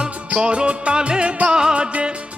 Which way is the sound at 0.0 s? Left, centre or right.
Right.